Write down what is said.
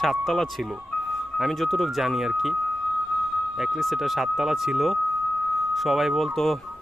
সাততলা ছিল, আমি যতটুকু জানি আর কি, অ্যাটলিস্ট এটা সাততলা ছিল। সবাই বলতো।